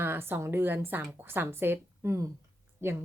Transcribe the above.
2 เดือน3เซต อย่าง